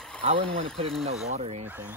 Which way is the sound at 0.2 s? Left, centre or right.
Right.